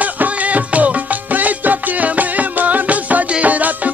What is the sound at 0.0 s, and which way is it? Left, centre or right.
Music, right.